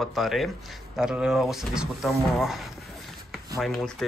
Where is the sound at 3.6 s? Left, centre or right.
Centre.